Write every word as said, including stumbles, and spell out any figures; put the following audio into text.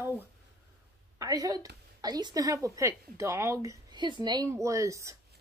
Oh, I had, I used to have a pet dog. His name was